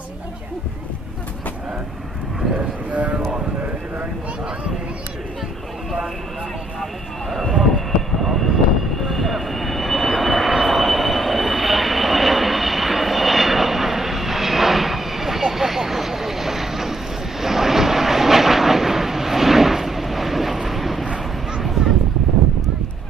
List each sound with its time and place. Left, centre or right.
2.9 s vehicle: right
6.8 s vehicle: centre
21.8 s a sound: right